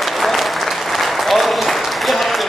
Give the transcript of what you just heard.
और ये हफ्ते।